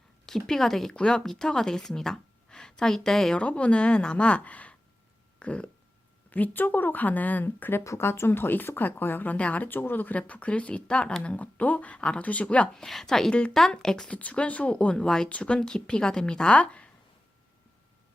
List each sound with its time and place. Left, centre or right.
0.3 s speech: centre
3.4 s speech: centre
5.4 s a sound: centre
6.3 s speech: left
12.8 s a woman's voice: centre
14.2 s speech: centre